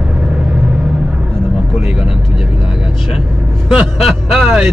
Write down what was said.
Hanem a kolléga nem tudja világát se.